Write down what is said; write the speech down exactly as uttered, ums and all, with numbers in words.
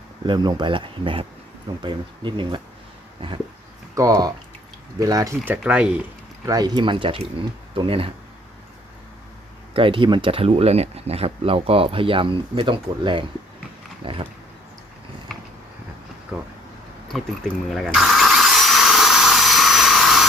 เริ่มลงไปละเห็นไหมครับ ลงไปนิดนึงละ นะครับ ก็ เวลาที่จะใกล้ใกล้ที่มันจะถึงตรงนี้นะครับ ใกล้ที่มันจะทะลุแล้วเนี่ยนะครับ เราก็พยายามไม่ต้องกดแรง นะครับ ก็ ให้ตึงๆมือแล้วกัน